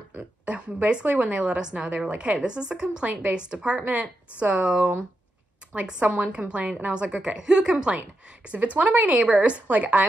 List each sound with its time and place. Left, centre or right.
0.5 s a woman's voice: right
4.6 s a woman's voice: centre
5.7 s a woman's voice: right
8.7 s a woman's voice: right